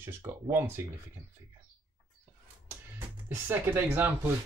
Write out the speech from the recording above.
Just got one significant figure. The second example is